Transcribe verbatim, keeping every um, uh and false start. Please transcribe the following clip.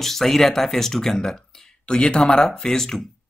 सही रहता है फेज टू के अंदर। तो ये था हमारा फेज टू।